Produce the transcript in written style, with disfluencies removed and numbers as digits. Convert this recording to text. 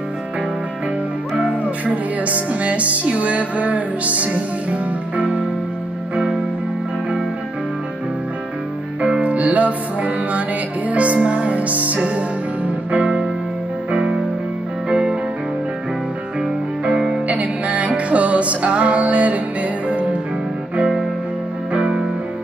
Prettiest mess you ever seen. Love for money is my sin. Any man calls, I'll let him in.